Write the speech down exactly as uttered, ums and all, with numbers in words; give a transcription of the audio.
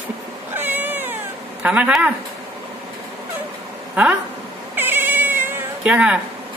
खाना खाया? हाँ, क्या खाया?